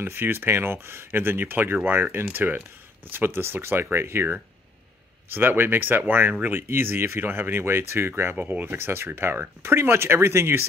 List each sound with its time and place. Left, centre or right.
0.0 s speech: right